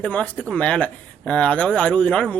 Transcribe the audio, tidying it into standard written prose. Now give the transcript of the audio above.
மாதத்துக்கு மேலே, அதாவது 60 நாள்.